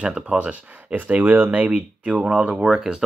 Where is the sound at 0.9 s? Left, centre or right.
Right.